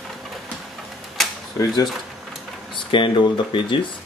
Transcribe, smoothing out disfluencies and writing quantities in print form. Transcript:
So you just scanned all the pages.